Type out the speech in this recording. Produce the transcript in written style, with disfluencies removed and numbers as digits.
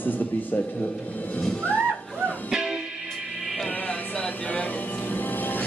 This is the B-side to it.